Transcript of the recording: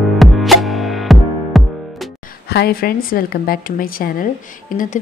Hi friends, welcome back to my channel. ഇന്നത്തെ